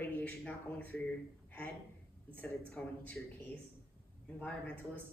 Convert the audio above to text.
Radiation not going through your head, instead it's going to your case. Environmentalists.